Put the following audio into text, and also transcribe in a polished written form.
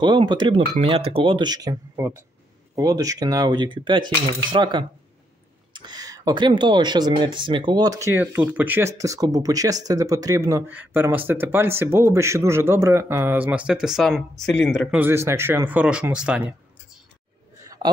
Коли вам потрібно поміняти колодочки, от, колодочки на Audi Q5, їм уже срака. Окрім того, що замінити самі колодки, тут почистити скобу, почистити де потрібно, перемастити пальці, було би ще дуже добре змастити сам циліндрик, ну, звісно, якщо він в хорошому стані.